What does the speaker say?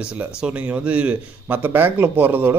So நீங்கள் வந்து மற்ற பேங்க்கில் போடுறதோட.